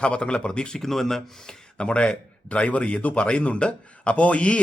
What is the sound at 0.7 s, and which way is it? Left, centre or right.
Speech, centre.